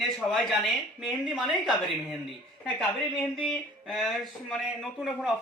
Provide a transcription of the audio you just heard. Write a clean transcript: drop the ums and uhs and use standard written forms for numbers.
সবাই জানে মেহেন্দি মানেই কাবেরী মেহেন্দি। হ্যাঁ, কাবেরী মেহেন্দি মানে নতুন এখন।